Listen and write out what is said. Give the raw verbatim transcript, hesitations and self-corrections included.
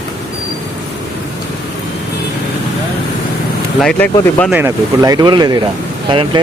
Light లేకపోతే ఇబ్బంది అయినా నాకు. ఇప్పుడు లైట్ కూడా లేదు ఇక్కడ, కరెంట్ లేదు.